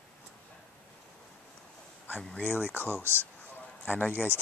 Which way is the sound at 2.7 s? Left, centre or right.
Left.